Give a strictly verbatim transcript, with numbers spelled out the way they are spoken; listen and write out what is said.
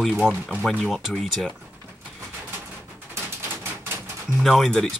You want and when you want to eat it, knowing that it's